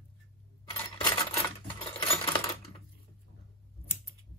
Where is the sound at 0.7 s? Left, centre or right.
Centre.